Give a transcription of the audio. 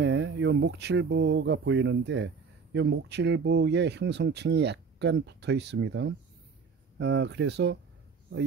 이 목질부가 보이는데 이 목질부의 형성층이 약간 붙어 있습니다. 그래서.